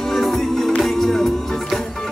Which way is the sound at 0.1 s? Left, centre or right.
Centre.